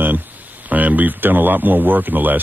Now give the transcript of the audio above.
And we've done a lot more work in the last